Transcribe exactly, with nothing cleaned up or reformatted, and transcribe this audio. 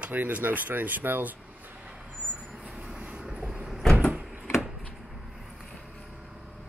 Clean, there's no strange smells.